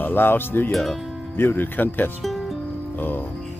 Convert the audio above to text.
Laos New Year Beauty Contest.